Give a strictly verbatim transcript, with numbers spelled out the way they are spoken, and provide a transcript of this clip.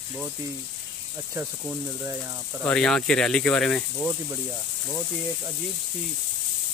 बहुत ही अच्छा सुकून मिल रहा है यहाँ पर। और यहाँ की हरियाली के बारे में? बहुत ही बढ़िया, बहुत ही एक अजीब सी।